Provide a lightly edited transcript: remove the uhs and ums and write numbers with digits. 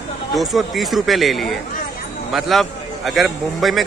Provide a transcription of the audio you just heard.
230 रुपये ले लिए। मतलब अगर मुंबई में।